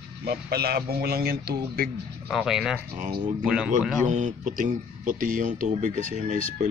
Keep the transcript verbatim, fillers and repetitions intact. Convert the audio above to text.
Mapalabo mo lang yung tubig. Okay na. Oh, wag, wag Pulang-pula, oh. yung puting puti yung tubig kasi may spoil.